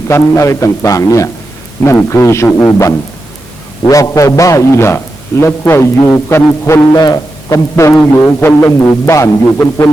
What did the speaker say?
กันอะไรต่างๆเนี่ย นั่นคือชูอูบัน วะกอบาอิละแล้วก็อยู่กันคนละกำปงอยู่คนละหมู่บ้านอยู่กันคน